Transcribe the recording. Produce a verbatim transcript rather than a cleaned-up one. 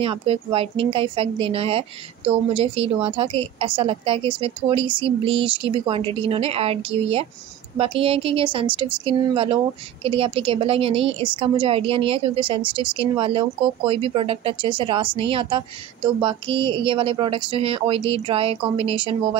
आपको एक वाइटनिंग का इफ़ेक्ट देना है। तो मुझे फ़ील हुआ था कि ऐसा लगता है कि इसमें थोड़ी सी ब्लीच की भी क्वांटिटी इन्होंने ऐड की हुई है। बाकी ये है कि ये सेंसिटिव स्किन वालों के लिए एप्लीकेबल है या नहीं, इसका मुझे आइडिया नहीं है, क्योंकि सेंसिटिव स्किन वालों को कोई भी प्रोडक्ट अच्छे से रास नहीं आता। तो बाकी ये वाले प्रोडक्ट्स जो हैं oily dry combination वो।